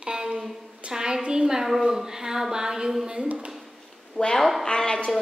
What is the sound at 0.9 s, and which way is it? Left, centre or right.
A woman's voice, centre.